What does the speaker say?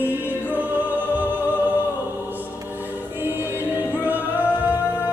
Ghost in.